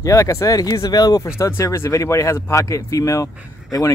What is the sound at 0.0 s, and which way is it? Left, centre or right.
Speech, left.